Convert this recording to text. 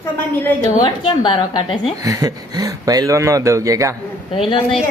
તો વોટ કેમ બારો કાઢે છે? પહેલો ન દઉં કે કા? પહેલો તો.